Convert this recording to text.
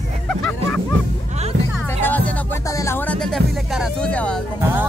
Usted estaba haciendo cuenta de las horas del desfile cara sucia, va. Como